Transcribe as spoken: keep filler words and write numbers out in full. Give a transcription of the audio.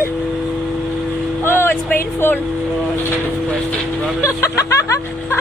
Oh, it's painful. Oh, it's plastic rubbish.